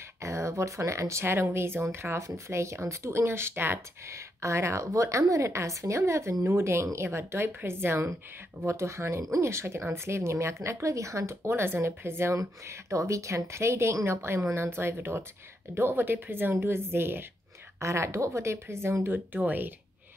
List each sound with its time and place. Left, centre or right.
0.2 s speech: right
4.1 s a woman's voice: right
12.4 s a woman's voice: right
17.7 s speech: right
19.0 s speech: right